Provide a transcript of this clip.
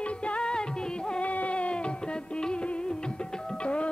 जाती है कभी।